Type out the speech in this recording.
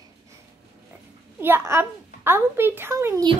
Yeah, I will be telling you.